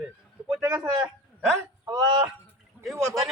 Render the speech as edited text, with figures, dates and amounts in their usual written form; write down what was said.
কইতে গেছে? হ্যাঁ। আল্লাহ। এই।